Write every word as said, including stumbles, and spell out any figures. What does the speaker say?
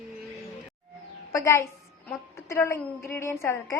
അപ്പോൾ ഗൈസ്, മൊത്തത്തിലുള്ള ഇൻഗ്രീഡിയൻസ് അതൊക്കെ.